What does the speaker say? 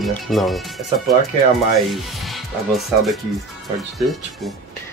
Né? Não. Essa placa é a mais avançada que pode ter, tipo?